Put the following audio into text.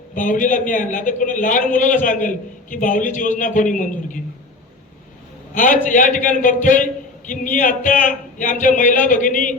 बाहुलीला मी आणला. आता कोणी लहान मुलाला सांगेल की बाहुलीची योजना कोणी मंजूर केली. आज या ठिकाणी बघतोय की मी आता या आमच्या महिला भगिनी.